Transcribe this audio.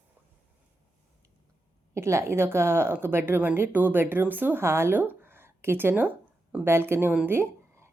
ఇట్లా ఇది ఒక బెడ్రూమ్ అండి. 2 bedrooms, hall, kitchen, balcony ఉంది.